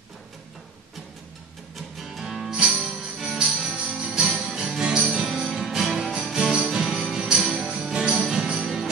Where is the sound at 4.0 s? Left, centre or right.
Centre.